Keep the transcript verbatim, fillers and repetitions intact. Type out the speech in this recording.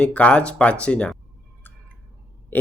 কাজ পাচ্ছি না।